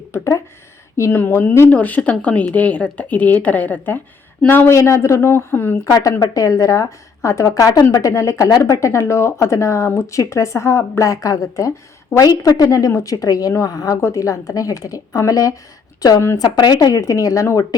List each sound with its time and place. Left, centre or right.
0.1 s speech: left
4.7 s speech: left
5.8 s a woman's voice: left
7.9 s a woman's voice: left